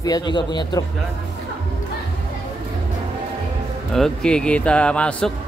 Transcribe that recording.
Fiat juga punya truk. Oke, kita masuk.